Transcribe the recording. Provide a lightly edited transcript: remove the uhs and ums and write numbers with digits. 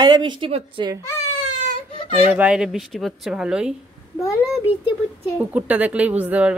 বাইরে বৃষ্টি পড়ছে, বাইরে বৃষ্টি পড়ছে ভালোই ভালো বৃষ্টি পড়ছে। কুকুরটা দেখলেই বুঝতে পারবে।